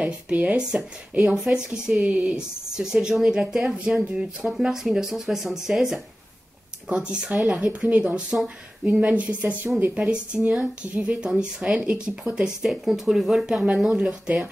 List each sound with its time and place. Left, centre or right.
0.0 s speech: right
12.6 s speech: centre